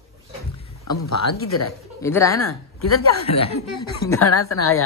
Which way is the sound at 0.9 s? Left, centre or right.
Left.